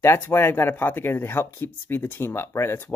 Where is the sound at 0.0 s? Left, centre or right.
Left.